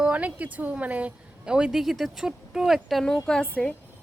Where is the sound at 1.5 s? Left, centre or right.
Centre.